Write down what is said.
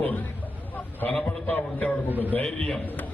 కనపడతా ఉంటే వాడికి ఒక ధైర్యం.